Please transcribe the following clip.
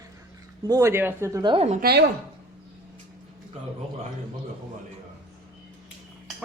બહુ જ એવા છે તું હવે એમાં કાંઈ એવા. તારો છોકરો હારે બબે ખોબા લઈ આવે.